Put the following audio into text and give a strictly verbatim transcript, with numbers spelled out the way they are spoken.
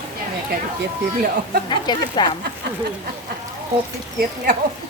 แม่ใกล้จะเจ็ดสิบแล้ว เจ็ดสิบสาม หกสิบเจ็ดแล้ว